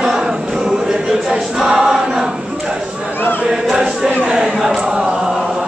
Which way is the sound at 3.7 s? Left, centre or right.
Centre.